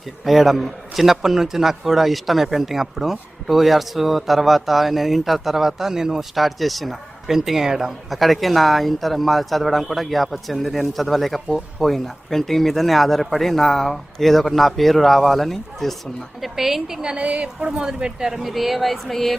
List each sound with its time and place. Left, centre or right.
0.3 s a man's voice: centre